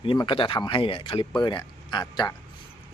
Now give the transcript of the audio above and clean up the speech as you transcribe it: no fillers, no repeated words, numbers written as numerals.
ทีนี้มันก็จะทำให้เนี่ยคาลิปเปอร์เนี่ยอาจจะ